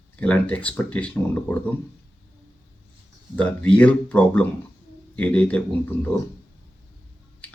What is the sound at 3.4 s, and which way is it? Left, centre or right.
Speech, centre.